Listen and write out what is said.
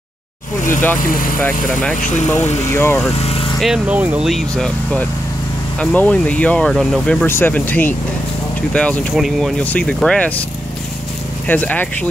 I wanted to document the fact that I'm actually mowing the yard and mowing the leaves up, but I'm mowing the yard on November 17th, 2021. You'll see the grass has actually